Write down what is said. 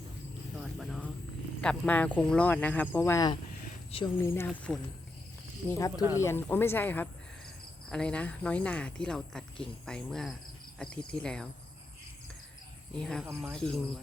รอดปะเนาะกลับมาคงรอดนะคะ เพราะว่าช่วงนี้หน้าฝน นี่ครับทุเรียน โอ้ไม่ใช่ครับ อะไรนะ น้อยหนาที่เราตัดกิ่งไปเมื่ออาทิตย์ที่แล้ว นี่ครับกิ่ง